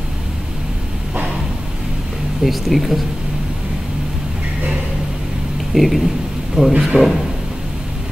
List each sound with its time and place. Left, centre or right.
2.4 s speech: centre
5.8 s speech: centre
6.9 s speech: right